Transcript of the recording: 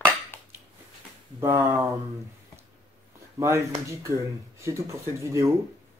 Ben, je vous dis que c'est tout pour cette vidéo.